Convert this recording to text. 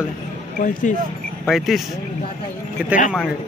35। 35। कितने का मांगे?